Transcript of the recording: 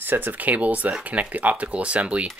sets of cables that connect the optical assembly